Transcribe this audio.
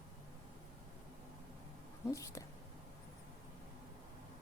Just det.